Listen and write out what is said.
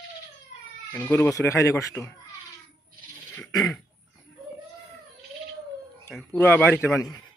গরু বছরে খাইলে কষ্ট, পুরো বাড়িতে পানি।